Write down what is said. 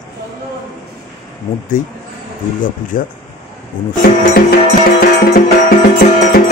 মধ্যেই দুর্গাপূজা অনুষ্ঠিত হয়।